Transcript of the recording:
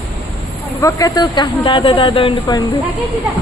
ಬೊಕ್ಕ ತೂಕ ದಾದ ದಾದ ಉಂಡು ಪಂಡು.